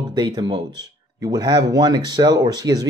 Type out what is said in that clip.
Data modes. You will have one Excel or CSV.